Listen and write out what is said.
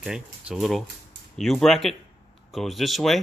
Okay, it's a little U bracket, goes this way.